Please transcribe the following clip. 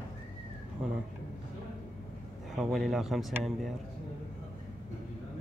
هنا تحول إلى 5 أمبير.